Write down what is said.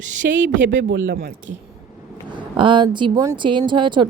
সেই ভেবে বললাম আর কি। জীবন চেঞ্জ হয় ছোট।